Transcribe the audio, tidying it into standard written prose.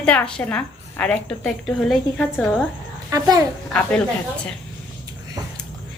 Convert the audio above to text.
আসে না, আর একটা তো একটু হলেই কি খাচ্ছ? আপেল। আপেল খাচ্ছে।